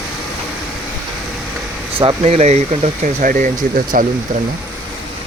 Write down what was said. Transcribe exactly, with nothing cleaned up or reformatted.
साप निघाला. ही construction side आहे यांची इथं चालू मित्रांनो.